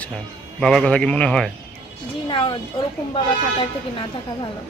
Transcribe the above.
আচ্ছা, বাবার কথা কি মনে হয়? জি না, ওরকম বাবা থাকার থেকে না থাকা ভালো।